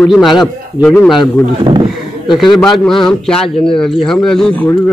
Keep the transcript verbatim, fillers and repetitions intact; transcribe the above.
गोली मारब, जरूर मारब गोली। एक बाद वहाँ हम चार जने रही, हम रही गोलू।